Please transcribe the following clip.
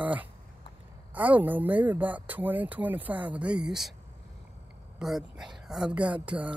I don't know, maybe about 20, 25 of these. But I've got